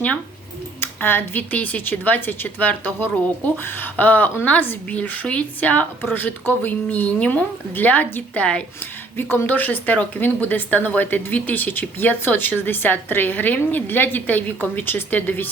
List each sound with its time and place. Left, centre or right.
0.8 s speech: left
9.1 s speech: left